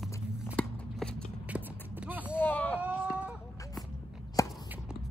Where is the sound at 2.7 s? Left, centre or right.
Centre.